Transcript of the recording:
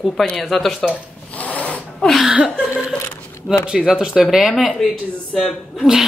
Kupanje, zato što... Znači, zato što je vreme. Priči za sebe.